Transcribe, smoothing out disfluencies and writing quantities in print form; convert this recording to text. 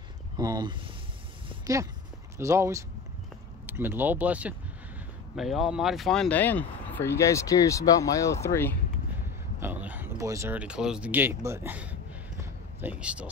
Yeah, as always, may the Lord bless you. May y'all mighty fine day. And for you guys curious about my 03, oh, the boys already closed the gate, but I think you still